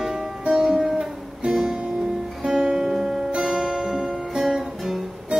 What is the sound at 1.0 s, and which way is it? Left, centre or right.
Guitar, centre.